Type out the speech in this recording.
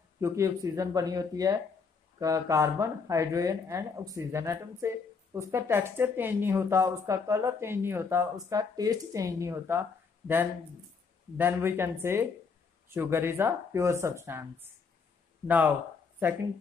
क्योंकि ऑक्सीजन बनी होती है carbon, hydrogen and oxygen atom से। उसका टेक्सचर चेंज नहीं होता, उसका कलर चेंज नहीं होता, उसका टेस्ट चेंज नहीं होता। Then we can say sugar is a pure substance. Now second.